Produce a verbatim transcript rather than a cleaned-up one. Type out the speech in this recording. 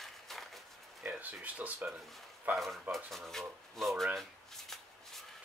Yeah, so you're still spending five hundred bucks on the low, lower end.